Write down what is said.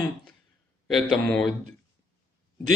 Этому.